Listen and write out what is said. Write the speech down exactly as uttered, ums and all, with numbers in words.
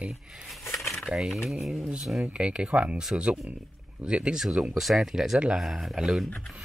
Cái cái cái khoảng sử dụng, diện tích sử dụng của xe thì lại rất là là lớn.